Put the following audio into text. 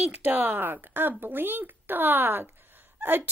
Dog, a blink dog, a